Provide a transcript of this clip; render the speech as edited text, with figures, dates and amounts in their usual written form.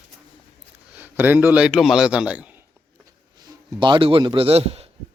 రెండు లైట్లు మలగుతున్నాయి. బాడుగు బండి బ్రదర్.